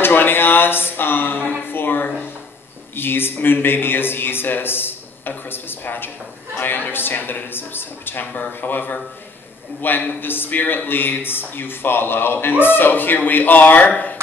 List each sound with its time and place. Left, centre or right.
0.0 s a man's voice: left